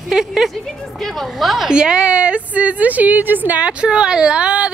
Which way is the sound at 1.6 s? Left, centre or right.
Centre.